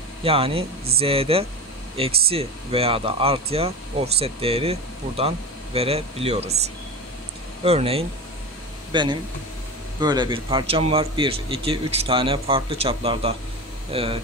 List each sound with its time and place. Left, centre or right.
0.2 s a man's voice: centre
7.6 s a man's voice: centre